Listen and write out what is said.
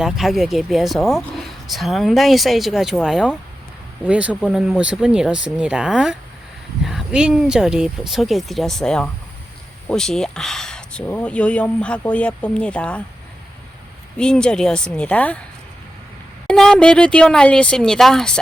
가격에 비해서 상당히 사이즈가 좋아요. 위에서 보는 모습은 이렇습니다. 윈저리 소개해드렸어요. 꽃이 아주 요염하고 예쁩니다. 윈저리였습니다. 메르디오날리스입니다.